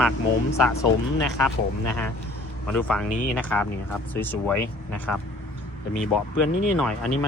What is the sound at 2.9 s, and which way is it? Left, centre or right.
Speech, centre.